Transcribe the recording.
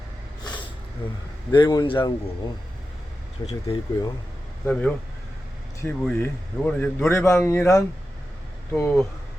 냉온장구 설치되어 있고요. 그 다음에 요 TV, 요거는 이제 노래방이랑 또.